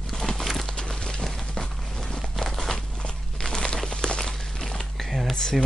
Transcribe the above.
Okay, let's see.